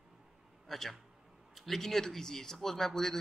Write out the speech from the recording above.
अच्छा, लेकिन ये तो इजी है। सपोज मैं आपको दे दूँ।